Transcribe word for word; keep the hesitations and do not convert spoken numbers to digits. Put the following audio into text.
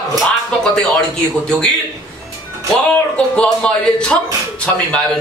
लाखमा कतै अड्किएको त्यो गीत करोडको क्लबमा अहिले छम छमी मार्यो।